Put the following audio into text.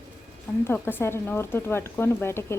అంతా ఒక్కసారి నోరుతోటి పట్టుకొని బయటకు.